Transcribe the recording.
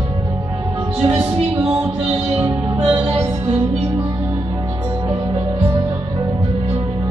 Je me suis montrée presque nue.